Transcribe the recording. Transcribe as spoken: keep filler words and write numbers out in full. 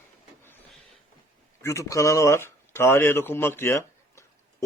YouTube kanalı var. Tarihe Dokunmak diye.